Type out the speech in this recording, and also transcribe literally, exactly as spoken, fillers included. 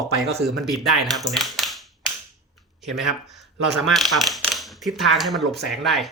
ไปก็คือมันบิดได้นะครับตรงเนี้ย เห็นไหมครับ เราสามารถปรับทิศทางให้มันหลบแสงได้